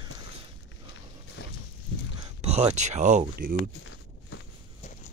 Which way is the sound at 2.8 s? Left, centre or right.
Right.